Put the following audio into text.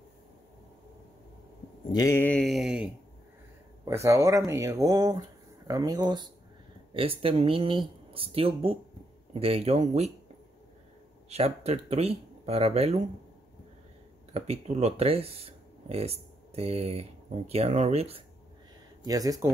Yay. Pues ahora me llegó, amigos, este mini steelbook de John Wick Chapter 3 Parabellum, capítulo 3, con Keanu Reeves. Y así es como